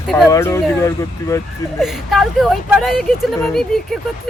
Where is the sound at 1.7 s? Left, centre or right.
Centre.